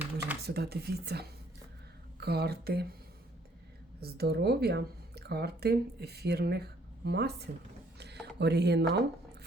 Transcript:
Боже, сюди дивіться. Карти здоров'я, карти ефірних масел. Оригінал.